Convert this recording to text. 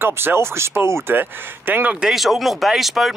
Up zelf gespoten. Ik denk dat ik deze ook nog bijspuit.